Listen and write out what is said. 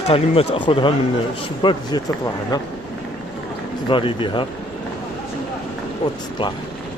لما تأخذها من الشباك تجي تطلع هنا تفاليديها وتطلع.